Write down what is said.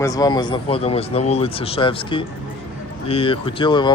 Ми з вами знаходимося на вулиці Шевській і хотіли вам.